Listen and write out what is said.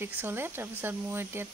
ছিক্সলৈ। তাৰপিছত মোৰ এতিয়া।